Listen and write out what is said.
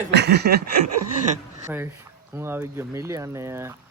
ભાઈ, હું આવી ગયો મિલી અને.